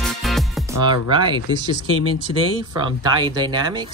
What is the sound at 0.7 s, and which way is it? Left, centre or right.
Music, left.